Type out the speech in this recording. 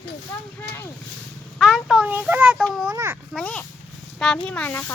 ถือกล้องให้ อันตรงนี้ก็ได้ตรงนู้นอ่ะ มานี่ ตามพี่มานะคะ